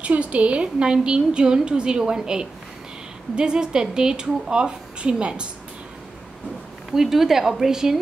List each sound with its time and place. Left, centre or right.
0.0 s a woman's voice: right
6.9 s a woman's voice: centre